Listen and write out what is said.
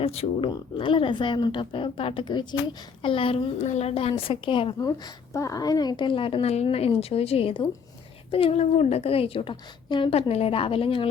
ചൂടും നല്ല രസമായിരുന്നു കേട്ടോ. അപ്പോൾ പാട്ടൊക്കെ വെച്ച് എല്ലാവരും നല്ല ഡാൻസൊക്കെ ആയിരുന്നു. അപ്പോൾ അതിനായിട്ട് എല്ലാവരും നല്ല എൻജോയ് ചെയ്തു. അപ്പോൾ ഞങ്ങൾ ഫുഡൊക്കെ കഴിച്ചു കേട്ടോ. ഞാൻ പറഞ്ഞില്ലേ രാവിലെ ഞങ്ങൾ.